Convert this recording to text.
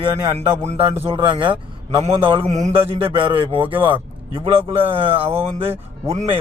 பிரியாணி அண்டா புண்டான்னு சொல்கிறாங்க. நம்ம வந்து அவளுக்கு மும்தாஜின்ட்டே பேர் வைப்போம், ஓகேவா? இவ்வளோக்குள்ள அவள் வந்து உண்மை.